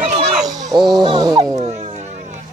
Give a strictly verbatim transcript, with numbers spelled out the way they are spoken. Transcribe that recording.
Oh.